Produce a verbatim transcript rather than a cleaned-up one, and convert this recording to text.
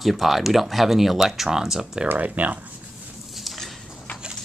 Occupied. We don't have any electrons up there right now.